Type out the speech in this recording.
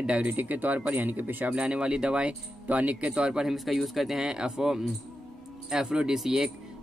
Diuretic के तौर पर यानी कि पेशाब लाने वाली दवाएं, टॉनिक के तौर पर हम इसका यूज़ करते हैं, एफ्रोडिसिएक।